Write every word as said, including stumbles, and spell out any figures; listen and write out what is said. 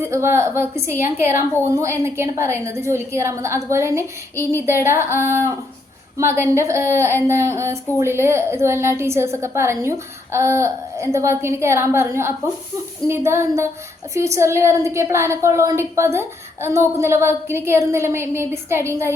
Work ചെയ്യാൻ കയറാൻ പോകുന്നു എന്നൊക്കെയാണ് പറയുന്നത്, ജോലിക്ക് കയറാൻ പോകുന്നത്. അതുപോലെ തന്നെ ഈ നിതയുടെ മകന്റെ എന്താ സ്കൂളിൽ ഇതുപോലെ തന്നെ ടീച്ചേഴ്സൊക്കെ പറഞ്ഞു, എന്താ വർക്കിന് കയറാൻ പറഞ്ഞു. അപ്പം നിത എന്താ ഫ്യൂച്ചറിൽ വേറെ എന്തൊക്കെയോ പ്ലാനൊക്കെ ഉള്ളതുകൊണ്ട് ഇപ്പം അത് നോക്കുന്നില്ല, വർക്കിന് കയറുന്നില്ല. May may be സ്റ്റഡിയും കാര്യം.